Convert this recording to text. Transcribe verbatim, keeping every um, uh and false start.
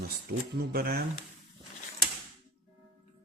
Наступну беремо.